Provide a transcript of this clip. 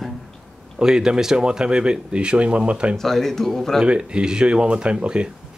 Okay, demonstrate one more time. Wait, wait. He show him one more time. So I need to open up. Wait, wait. He show you one more time. Okay.